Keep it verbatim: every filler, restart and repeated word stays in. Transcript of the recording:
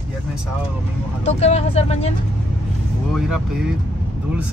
Viernes, sábado, domingo, Halloween. ¿Tú qué vas a hacer mañana? Voy a ir a pedir dulce.